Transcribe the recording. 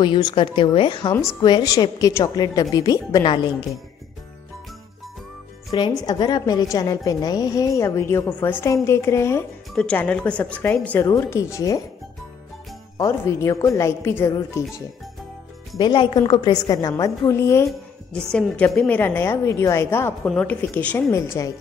को यूज़ करते हुए हम स्क्वायर शेप के चॉकलेट डब्बी भी बना लेंगे। फ्रेंड्स, अगर आप मेरे चैनल पे नए हैं या वीडियो को फर्स्ट टाइम देख रहे हैं तो चैनल को सब्सक्राइब ज़रूर कीजिए और वीडियो को लाइक भी ज़रूर कीजिए। बेल आइकन को प्रेस करना मत भूलिए, जिससे जब भी मेरा नया वीडियो आएगा आपको नोटिफिकेशन मिल जाएगी।